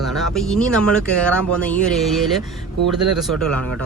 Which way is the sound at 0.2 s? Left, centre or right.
Centre.